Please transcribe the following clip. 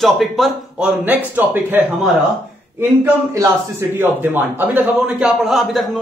Topic पर, और next topic है हमारा income elasticity of demand. अभी तक हम लोगों ने क्या पढ़ा? अभी तक हम लोगों